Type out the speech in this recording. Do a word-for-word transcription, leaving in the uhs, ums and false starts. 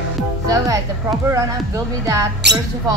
So guys, the proper run up will be that first of all.